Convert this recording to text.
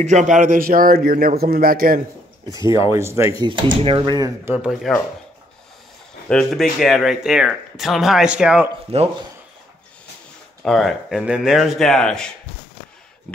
You jump out of this yard, you're never coming back in. He always, like, he's teaching everybody to break out. There's the big dad right there. Tell him hi, Scout. Nope. All right, and then there's Dash.